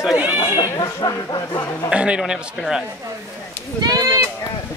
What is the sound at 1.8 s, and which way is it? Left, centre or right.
A man's voice, centre.